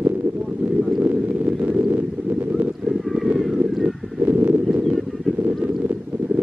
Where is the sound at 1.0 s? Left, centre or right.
Right.